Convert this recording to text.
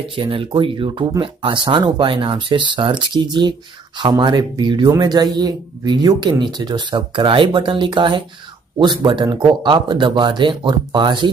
Channel को YouTube में आसान उपाय नाम से सर्च कीजिए, हमारे वीडियो में जाइए, वीडियो के नीचे जो सब्सक्राइब बटन लिखा है उस बटन को आप दबा दें और पास ही।